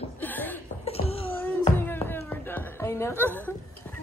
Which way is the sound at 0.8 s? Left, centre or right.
Centre.